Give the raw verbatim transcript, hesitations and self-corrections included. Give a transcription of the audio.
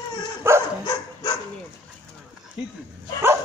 Kitty.